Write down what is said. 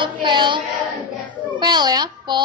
Fell, fell ya, fall.